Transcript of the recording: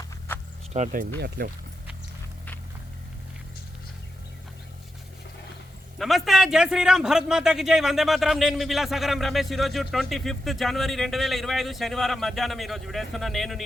Start అయింది అట్లే. నమస్తే, జై శ్రీరామ్, భరత్ మాతాకి జై, వందే మాతరం. నేను మీ విలాసాగరం రమేష్. ఈరోజు 25 జనవరి 2025 శనివారం మధ్యాహ్నం ఈరోజు విడేస్తున్నా. నేను.